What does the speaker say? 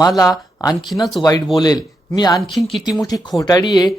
मला आणखीनच वाईट बोलेल. मी आणखीन किती मोठी खोटाडी आहे.